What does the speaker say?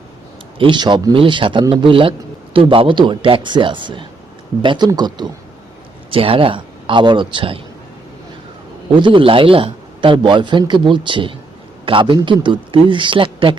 এই সব মিলে 97 লাখ। তোর বাবা তো ট্যাক্সে আছে, বেতন কত? চেহারা আবারও ছাই। ওদিকে লাইলা তার বয়ফ্রেন্ডকে বলছে, কাবিন কিন্তু 30 লাখ টাকা।